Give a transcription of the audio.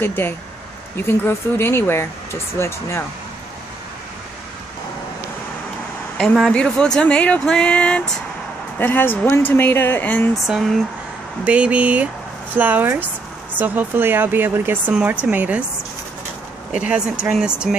Good day. You can grow food anywhere, just to let you know. And my beautiful tomato plant that has one tomato and some baby flowers. So hopefully I'll be able to get some more tomatoes. It hasn't turned this tomato.